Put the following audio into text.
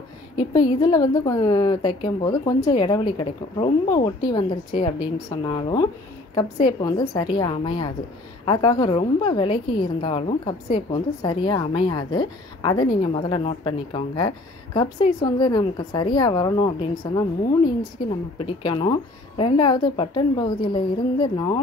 இப்போ இதில் வந்து தைக்கும்போது கொஞ்சம் இடைவெளி கிடைக்கும். ரொம்ப ஒட்டி வந்துருச்சு அப்படின்னு சொன்னாலும் கப் ஷேப் வந்து சரியாக அமையாது. அதுக்காக ரொம்ப விலகி இருந்தாலும் கப் ஷேப் வந்து சரியாக அமையாது. அதை நீங்கள் முதல்ல நோட் பண்ணிக்கோங்க. கப் சைஸ் வந்து நமக்கு சரியாக வரணும் அப்படின்னு சொன்னால் 3 இன்ச்சுக்கு நம்ம பிடிக்கணும். ரெண்டாவது பட்டன் பகுதியில் இருந்து 4